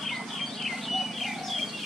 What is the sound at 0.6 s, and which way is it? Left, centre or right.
Bird, centre.